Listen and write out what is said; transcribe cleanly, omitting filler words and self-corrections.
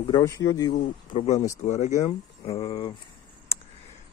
K dalšího dílu problémy s Touaregem.